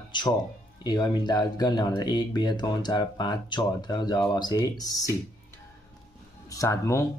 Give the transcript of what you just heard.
6 એવા મીંડા ગણ લેવાના. 1, 2, 3, 4, 5, 6. તો જવાબ આવશે સી. સાતમું.